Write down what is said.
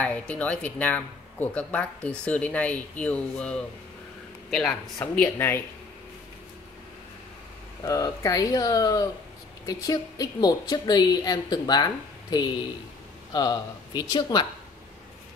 Tiếng nói Việt Nam của các bác từ xưa đến nay yêu cái làn sóng điện này. Cái chiếc X1 trước đây em từng bán thì ở phía trước mặt.